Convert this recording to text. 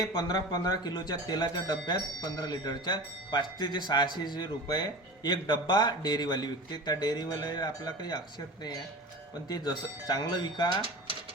15-15 किलोच्या तेलाच्या डब्यात 15 लिटरच्या 500 ते 600 रुपये एक डब्बा डेअरीवाली विकते. त्या डेअरीवाल्याला आपला काही आक्षेप नाही आहे, पण ते जसं चांगलं विका.